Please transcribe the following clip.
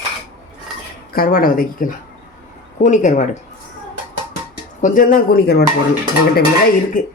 கருவாடை வதக்கிக்கலாம். கூனி கருவாடு கொஞ்சம் தான் கூனி கருவாடு போடணும். என்கிட்ட இவ்வளோ தான் இருக்குது.